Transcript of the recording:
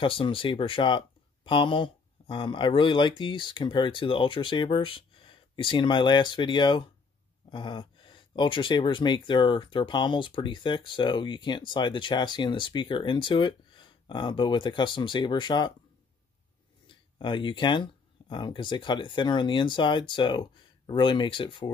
Custom Saber Shop pommel. I really like these compared to the Ultrasabers. You seen in my last video, Ultrasabers make their pommels pretty thick, so you can't slide the chassis and the speaker into it. But with the Custom Saber Shop, you can, because they cut it thinner on the inside, so it really makes it for